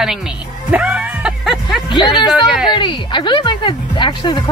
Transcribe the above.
Me. Yeah, they're so pretty. I really like that, actually, the